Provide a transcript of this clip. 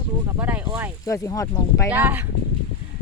ดูกับบ่ได้อ้อย เพื่อสิฮอดหมองไป จ้า เนาะ